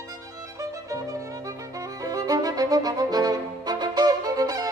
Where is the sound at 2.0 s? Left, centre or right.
Right.